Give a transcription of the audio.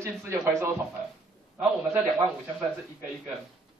性资源回收桶了。然后我们这25,000份是一个一个。